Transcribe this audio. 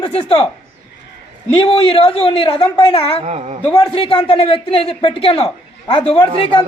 విమర్శిస్తావు. నీవు ఈ రోజు నీ రథం పైన దువ్వాడ శ్రీకాంత్ అనే వ్యక్తిని పెట్టుకున్నావు. ఆ దువ్వాడ శ్రీకాంత్.